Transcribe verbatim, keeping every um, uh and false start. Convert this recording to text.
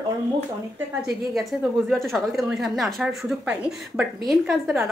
Almost অনেকটা কাজ এগিয়ে গেছে, তো বুঝতে পারছো সকাল থেকে তোমাদের সামনে আসার সুযোগ পাইনি, বাট মেন কাজটা রান্না।